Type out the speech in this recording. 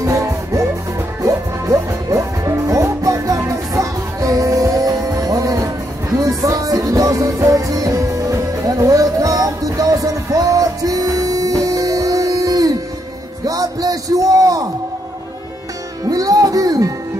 Okay, goodbye 2013 and welcome 2014. God bless you all. We love you.